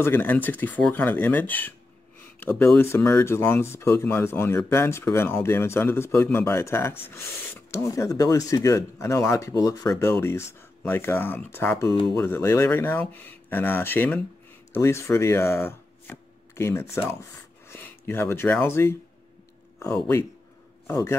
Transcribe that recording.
It's like an N64 kind of image. Ability Submerge, as long as this Pokemon is on your bench, prevent all damage done to this Pokemon by attacks. I don't think that ability is too good. I know a lot of people look for abilities like Tapu, what is it, Lele right now? And Shaymin, at least for the game itself. You have a Drowzee. Oh, wait. Oh, God.